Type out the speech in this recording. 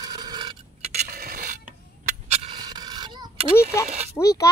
We